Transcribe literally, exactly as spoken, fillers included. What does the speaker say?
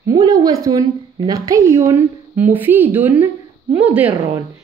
ملوث، نقي، مفيد، مضر.